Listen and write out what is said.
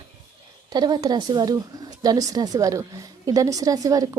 తర్వాత రాశివారు ధనుసు రాశివారు. ఈ ధనుసు రాశి వారు.